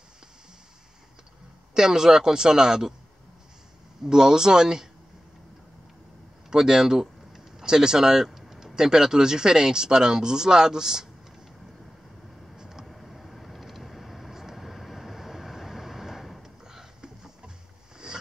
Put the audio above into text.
Temos o ar-condicionado Dual Zone, podendo selecionar temperaturas diferentes para ambos os lados.